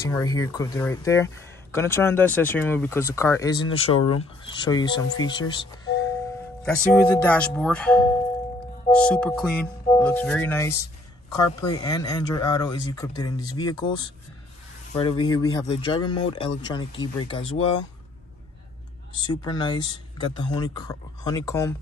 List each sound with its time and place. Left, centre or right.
0.0 s speech: centre
19.4 s speech: centre